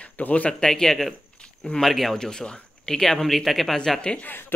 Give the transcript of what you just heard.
तो हो सकता है कि अगर मर गया हो जोशुआ। ठीक है, अब हम रीता के पास जाते हैं। तो।